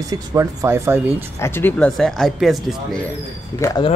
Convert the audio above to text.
6.55 inch HD+ है, IPS display है, ठीक है। अगर।